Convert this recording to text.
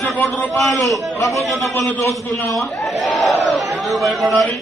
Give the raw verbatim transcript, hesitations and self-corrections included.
కోట్ల రూపాయలు ప్రభుత్వ డబ్బులు దోచుకున్నావా? ఎందుకు భయపడాలి?